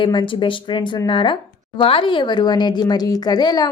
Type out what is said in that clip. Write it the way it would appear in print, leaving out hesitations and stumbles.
మంచి best friends ఉన్నారా? వారు ఎవరు అనేది మరియు ఈ కథ ఎలా